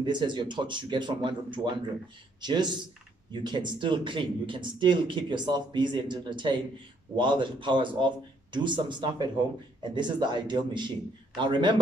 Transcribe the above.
This as your torch to get from one room to one room. Just, you can still clean. You can still keep yourself busy and entertained while the power is off. Do some stuff at home, and this is the ideal machine. Now remember,